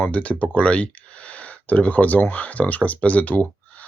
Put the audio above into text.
Audyty po kolei, które wychodzą, to na przykład z PZU.